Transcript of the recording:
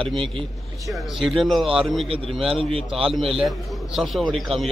Army की, civilian और army के दरमियान जो तालमेल है, सबसे बड़ी कामयाबी।